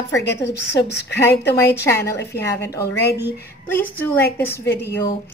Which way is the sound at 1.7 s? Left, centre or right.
Centre.